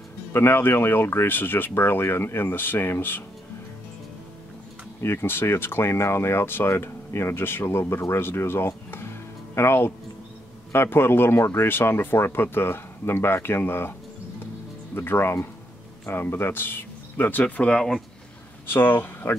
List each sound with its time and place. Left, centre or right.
0.3 s speech: left
0.6 s speech: left
5.0 s speech: left
15.0 s speech: left
17.4 s speech: left
18.7 s speech: left